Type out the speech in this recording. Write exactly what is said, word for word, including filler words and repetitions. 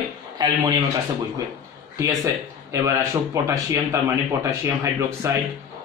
অ্যালুমিনিয়ামের কাছে বসবে, ঠিক আছে? এবার আসুক পটাশিয়াম, তার মানে পটাশিয়াম হাইড্রোক্সাইড।